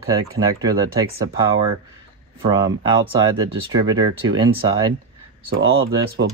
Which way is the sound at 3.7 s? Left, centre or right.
Centre.